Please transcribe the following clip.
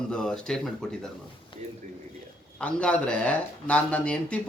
ಒಂದು ಸ್ಟೇಟ್ಮೆಂಟ್ ಕೊಟ್ಟಿದ್ದಾರೆ ನೋಡಿ. ಏನ್ರಿ ಮೀಡಿಯಾ? ಹಂಗಾದ್ರೆ ನಾನು ನನ್ನ ಹೆಂಡತಿ.